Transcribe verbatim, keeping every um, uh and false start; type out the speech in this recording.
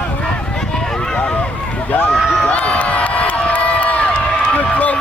Oh, he got it. He got it. He got it. Good throw.